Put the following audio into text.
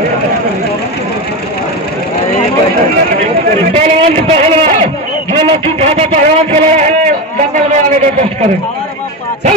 बलवंत पहलवान जो लक्की थापा पहलवान से लड़ा है, दंगल में आने का कष्ट करें।